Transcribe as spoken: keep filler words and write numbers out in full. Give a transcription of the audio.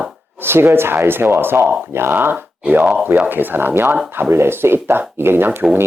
식을 잘 세워서 그냥 꾸역꾸역 계산하면 답을 낼 수 있다. 이게 그냥 교훈이.